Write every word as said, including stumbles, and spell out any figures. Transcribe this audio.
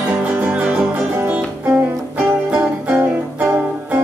(no speech)